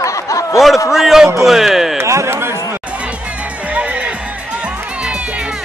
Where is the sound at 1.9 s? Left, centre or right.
Right.